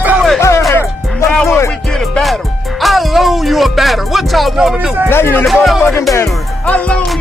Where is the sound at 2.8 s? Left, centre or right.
Centre.